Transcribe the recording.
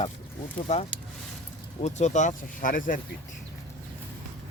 উচ্চতা 4.5 ফিট।